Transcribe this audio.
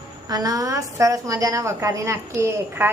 અને સરસ મજાના વઘારી નાખીએ. ખાઈ.